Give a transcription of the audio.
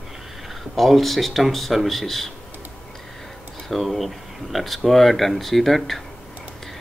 All system services. So let's go ahead and see that.